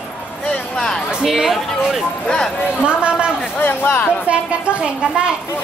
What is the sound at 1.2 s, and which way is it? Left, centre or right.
Speech, centre.